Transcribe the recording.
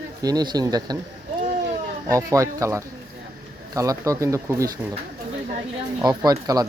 Finishing দেখেন, off white colour, কালারটাও কিন্তু খুবই সুন্দর, off white colour.